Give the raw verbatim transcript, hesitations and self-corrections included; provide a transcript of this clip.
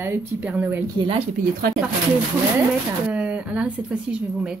Le petit Père Noël qui est là, j'ai payé trois quatre-vingt-dix-neuf. Parce que pour vous mettre, euh, là, cette fois-ci, je vais vous mettre.